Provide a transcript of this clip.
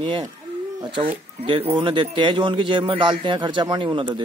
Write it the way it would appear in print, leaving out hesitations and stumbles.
नहीं है। अच्छा, वो उन्हें देते हैं जो उनकी जेब में डालते हैं खर्चा पानी, उन्हें तो।